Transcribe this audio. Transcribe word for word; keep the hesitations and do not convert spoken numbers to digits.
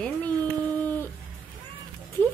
Ini. Ki.